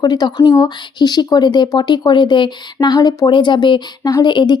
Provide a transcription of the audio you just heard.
করি তখনই ও হিসি করে দেয়, পটি করে দেয়, না হলে পড়ে যাবে, না হলে এদিক।